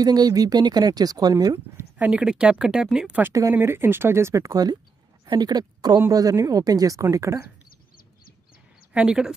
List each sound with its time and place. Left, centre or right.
0.0 s speech: right
2.0 s a woman's voice: centre
3.5 s speech: right
4.5 s speech: right
6.1 s speech: right
8.9 s a woman's voice: centre